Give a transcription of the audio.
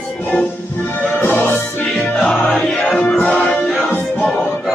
Розцвітає, браття, згода.